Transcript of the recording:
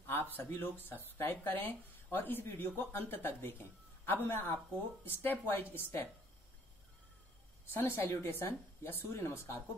आप सभी लोग सब्सक्राइब करें और इस वीडियो को अंत तक देखें। अब मैं आपको step wise step sun salutation या सूर्य नमस्कार को।